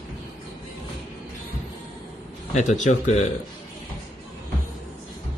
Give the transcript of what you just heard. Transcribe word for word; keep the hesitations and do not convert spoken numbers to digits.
えっと、千代福。